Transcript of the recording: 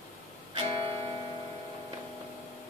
(no speech)